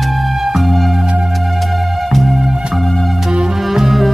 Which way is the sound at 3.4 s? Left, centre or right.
Centre.